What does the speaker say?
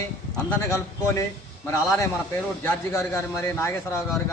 అందరినీ కలుపుకొని మరి అలానే మన పేరు జార్జి గారు కానీ మరి నాగేశ్వరరావు గారు.